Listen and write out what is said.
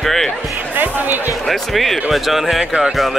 Great. Nice to meet you. Nice to meet you. Got my John Hancock on